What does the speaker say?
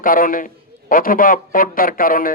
কারণে অথবা পর্দার কারণে।